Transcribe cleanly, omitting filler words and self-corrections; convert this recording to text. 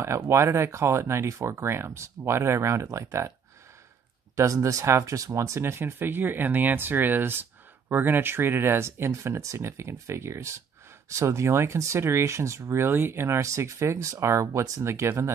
Why did I call it 94 grams? Why did I round it like that? Doesn't this have just one significant figure? And the answer is we're going to treat it as infinite significant figures. So the only considerations really in our SigFigs are what's in the given,